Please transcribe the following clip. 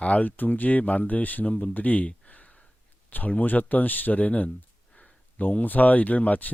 알둥지 만드시는 분들이 젊으셨던 시절에는 농사 일을 마친